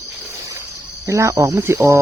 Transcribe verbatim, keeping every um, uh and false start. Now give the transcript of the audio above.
เวลาออกมันสิออก